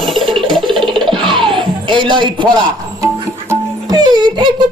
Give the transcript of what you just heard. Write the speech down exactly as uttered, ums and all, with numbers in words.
এই ল ইট ফোড়া। এটা।